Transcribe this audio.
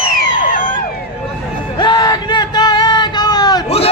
एक नेता, एक आवाज.